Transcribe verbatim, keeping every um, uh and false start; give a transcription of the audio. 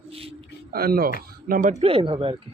no number two এইভাবে আর কি।